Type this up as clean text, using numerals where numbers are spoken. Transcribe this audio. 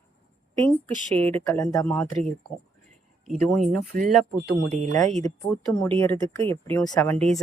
Pink shade கலந்த மாதிரி இருக்கும். இதுவும் இன்னும் ஃபுல்லாக பூத்து முடியல. இது பூத்து முடியறதுக்கு எப்படியும் 7 டேஸ்.